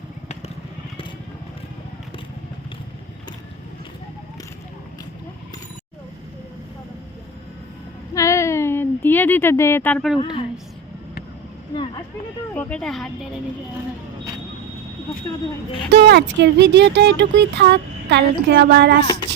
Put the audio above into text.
আরে দিয়ে দিতে দে, তারপরে উঠাস। পকেটে হাত ঢেলে নিতে। তো আজকের ভিডিওটা এটুকুই থাক, কালকে আবার আসছি।